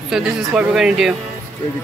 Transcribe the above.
So this is what we're going to do.